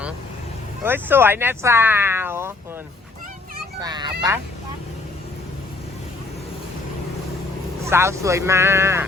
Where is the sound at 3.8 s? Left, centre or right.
Centre.